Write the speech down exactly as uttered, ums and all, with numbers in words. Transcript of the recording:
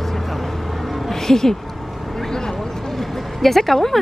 Ya se acabó, ma.